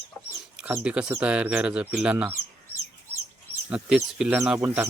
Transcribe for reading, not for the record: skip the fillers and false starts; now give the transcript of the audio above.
खाद्य कसं तयार करायचं पिल्लांना, तेच पिल्लांना आपण टाक.